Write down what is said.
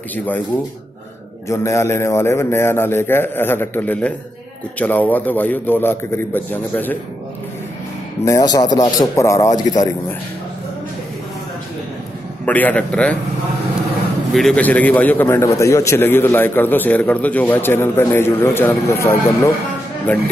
किसी भाई को जो नया लेने वाले हैं नया ना लेकर ऐसा ट्रैक्टर ले लें, कुछ चला हुआ तो भाई 2 लाख के करीब बच जाएंगे पैसे। नया 7 लाख से ऊपर आ रहा आज की तारीख में। बढ़िया ट्रैक्टर है। वीडियो कैसी लगी भाइयों कमेंट बताइए, अच्छी लगी हो तो लाइक कर दो, शेयर कर दो। जो भाई चैनल पर नए जुड़ रहे हो चैनल को सब्सक्राइब कर लो, घंटी।